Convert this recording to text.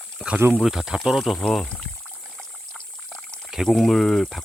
가져온 물이 다 떨어져서 계곡물.